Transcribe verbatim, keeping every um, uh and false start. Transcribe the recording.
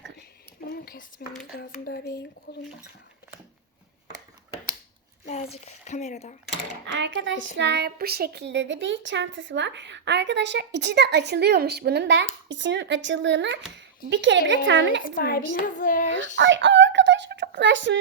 Bunu kesmemiz lazım. Bebeğin kolunda kaldı. Birazcık kamerada. Arkadaşlar, bu şekilde de bir çantası var. Arkadaşlar, içi de açılıyormuş bunun. Ben içinin açıldığını bir kere bile tahmin etmemiştim. Barbie'nin hazır. Ay arkadaşlar, çok güzel. Şimdi